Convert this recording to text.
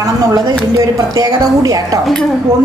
ആണെന്നുള്ളത് ഇതിന്റെ ഒരു പ്രത്യേകത കൂടിയാട്ടോ.